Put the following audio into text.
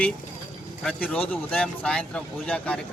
ప్రతిరోజు ఉదయం సాయంత్రం పూజా కార్యక్రమం.